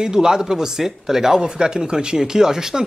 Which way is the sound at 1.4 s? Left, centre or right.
Right.